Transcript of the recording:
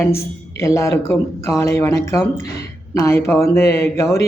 Friends, எல்லாருக்கும் காலை வணக்கம். நான் இப்போ வந்து கௌரி.